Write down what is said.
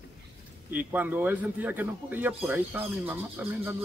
Y cuando él sentía que no podía, por ahí estaba mi mamá también dando.